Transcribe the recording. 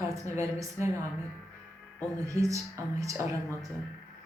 Kartını vermesine rağmen onu hiç ama hiç aramadı.